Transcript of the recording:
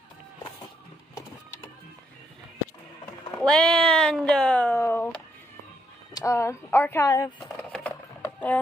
Lando. Archive.